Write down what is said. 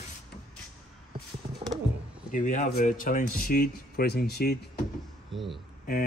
Okay, we have a challenge sheet, pricing sheet.